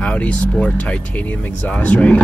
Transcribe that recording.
Audi Sport titanium exhaust right